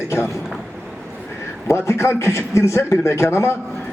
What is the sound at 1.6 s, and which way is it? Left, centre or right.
A man's voice, left.